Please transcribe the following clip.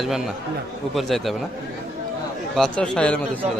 আসবেন না, উপরে যাইতে হবে না। বাচ্চা সাইলের মধ্যে ছিল।